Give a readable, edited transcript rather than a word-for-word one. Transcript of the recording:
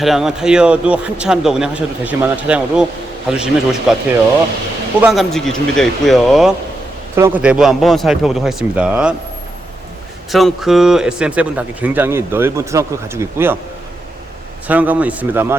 차량은 타이어도 한참 더 운행하셔도 되실 만한 차량으로 봐주시면 좋으실 것 같아요. 후방 감지기 준비되어 있고요. 트렁크 내부 한번 살펴보도록 하겠습니다. 트렁크 SM7답게 굉장히 넓은 트렁크 가지고 있고요. 사용감은 있습니다만.